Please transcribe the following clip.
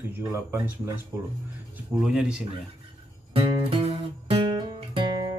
7, 8, 9, 10. 10-nya di sini ya.